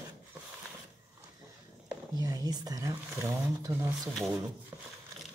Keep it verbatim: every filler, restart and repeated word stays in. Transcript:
E aí estará pronto o nosso bolo.